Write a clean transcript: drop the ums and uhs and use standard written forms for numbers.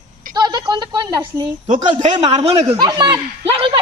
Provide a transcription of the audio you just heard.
তো কোন কোন আসলি? তোকে ধে মারবো না। এই মার, লাগল।